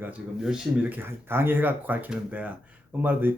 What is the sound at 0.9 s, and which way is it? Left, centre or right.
Speech, right.